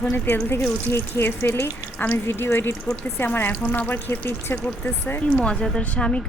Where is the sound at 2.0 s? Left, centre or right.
Left.